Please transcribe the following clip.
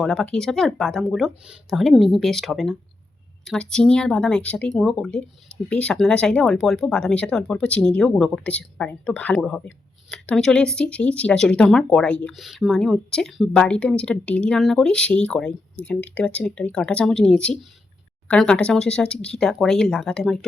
দলা পাকিয়ে যাবে আর বাদামগুলো তাহলে মিহি পেস্ট হবে না। আর চিনি আর বাদাম একসাথেই গুঁড়ো করলে বেশ, আপনারা চাইলে অল্প অল্প বাদামের সাথে অল্প অল্প চিনি দিয়েও গুঁড়ো করতে পারেন, তো ভালো গুঁড়ো হবে। তো আমি চলে এসেছি সেই চিরাচরিত আমার কড়াইয়ে, মানে হচ্ছে বাড়িতে আমি যেটা ডেলি রান্না করি সেই কড়াই। এখানে দেখতে পাচ্ছেন একটা আমি কাঁটা চামচ নিয়েছি, কারণ কাঁটা চামচের সাহায্যে ঘিটা কড়াইয়ে লাগাতে আমার একটু।